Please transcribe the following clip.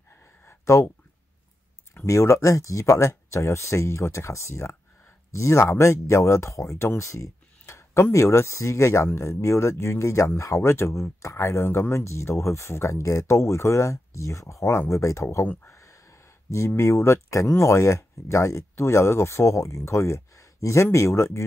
到苗栗呢以北呢就有四個直轄市啦，以南呢又有台中市。咁苗栗縣嘅人口咧就會大量咁樣移到去附近嘅都會區咧，而可能會被掏空。而苗栗境內嘅也亦都有一個科學園區嘅，而且苗栗縣。